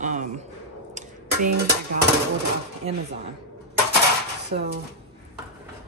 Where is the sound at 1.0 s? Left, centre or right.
Right.